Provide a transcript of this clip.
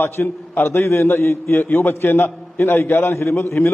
Baajin ardaydeenna iyo ubadkeenna in ay gaadhaan.